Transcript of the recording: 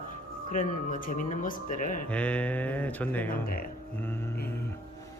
그런 뭐 재밌는 모습들을 예, 좋네요. 해놓은 거예요.